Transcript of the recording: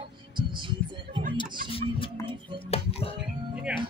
珍惜在一起的每分每秒。